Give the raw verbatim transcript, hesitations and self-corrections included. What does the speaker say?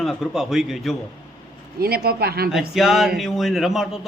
કૃપા હોઈ ગઈ, જુઓ. એને પપ્પા આ સાંભળશે. ક્યારની હું એને રમાડતો.